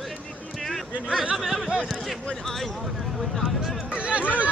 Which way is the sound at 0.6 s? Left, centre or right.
Centre.